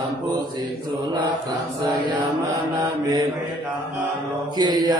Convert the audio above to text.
sambudhiṃ surakkhaṃ jayamāname vedaṃ ārogyā